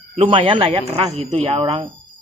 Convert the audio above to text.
Lumayan lah ya, keras gitu ya orang.